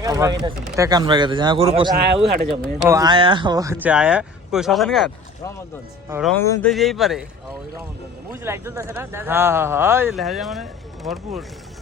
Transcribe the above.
আবার টেকান বাগাতে হ্যাঁ, গরু পছন্দ। ওই হাটে যাবো। ও আয়া, ও আচ্ছা আয়া কই শ্মশান ঘাট? রহমতগঞ্জ। রহমতগঞ্জ তো যেই পারে। ওই রহমতগঞ্জ বুঝ লাইট জ্বলতেছে না? হ্যাঁ হ্যাঁ হ্যাঁ, লেহা মানে ভরপুর।